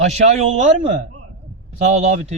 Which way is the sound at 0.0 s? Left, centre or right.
Right.